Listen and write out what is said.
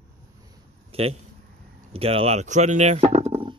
Okay, you got a lot of crud in there.